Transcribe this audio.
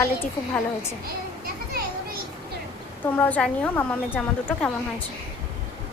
Quality খুব ভালো হয়েছে। তোমরাও জানিও মামামের জামা দুটো কেমন হয়েছে।